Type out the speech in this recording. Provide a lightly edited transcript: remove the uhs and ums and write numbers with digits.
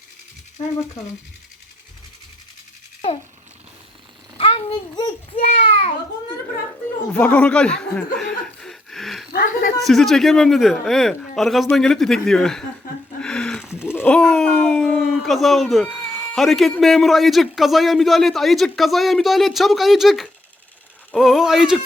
Ver bakalım. Anneciğim. Vagonları bıraktı yolda. Vagonu kaç. Sizi çekemem dedi. Evet, arkasından gelip de tekliyor. Oo, kaza oldu. Hareket memuru Ayıcık kazaya müdahale et. Ayıcık kazaya müdahale et. Çabuk Ayıcık. Oo, Ayıcık.